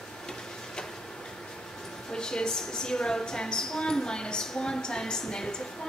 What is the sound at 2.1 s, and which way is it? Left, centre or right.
A woman's voice, centre.